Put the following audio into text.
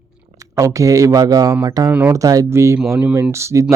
Okay, ಇವಾಗ ಮಠ ನೋಡ್ತಾ ಇದ್ವಿ, ಮಾನ್ಯುಮೆಂಟ್ಸ್. ಇದು.